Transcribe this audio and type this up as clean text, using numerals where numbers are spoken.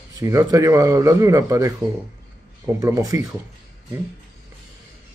Si no, estaríamos hablando de un aparejo con plomo fijo.